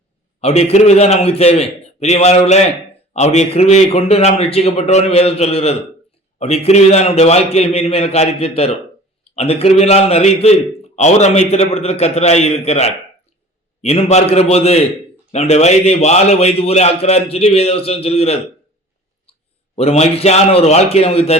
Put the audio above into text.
அவருடைய கிருபை தான் நமக்கு தேவை. பிரியமானவர்களே, அவருடைய கிருபையை கொண்டு நாம் ரட்சிக்கப்பட்டோம்னு வேதம் சொல்கிறது. அவருடைய கிருபை தான் நம்முடைய வாழ்க்கையில் மேன்மையான காரியத்தை தரும். அந்த கிருபையினால் நிறைத்து அவர் நம்மை திடப்படுத்துகிற கர்த்தராய் இருக்கிறார். இன்னும் பார்க்கிற போது நம்முடைய வயதை வால வயது போல ஆக்கிறார்னு சொல்லி வேதவசனம் சொல்கிறது. ஒரு மகிழ்ச்சியான ஒரு வாழ்க்கையை நமக்கு.